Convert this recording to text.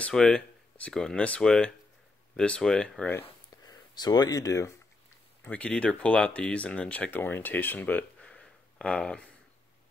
This way? Does it go in this way? This way, right? So what you do, we could either pull out these and then check the orientation, but